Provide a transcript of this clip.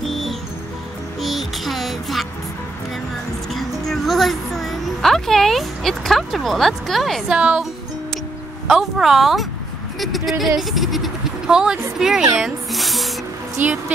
Because that's the most comfortable one. Okay, it's comfortable. That's good. So, overall, through this whole experience, do you